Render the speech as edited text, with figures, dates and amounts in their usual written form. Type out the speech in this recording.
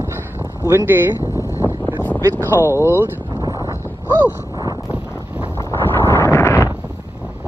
Windy. It's a bit cold. Whew.